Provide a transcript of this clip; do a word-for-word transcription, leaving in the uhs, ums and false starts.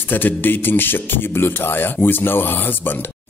Started dating Shakib Lutaaya, who is now her husband.